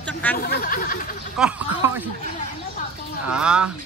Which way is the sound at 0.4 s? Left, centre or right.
Left.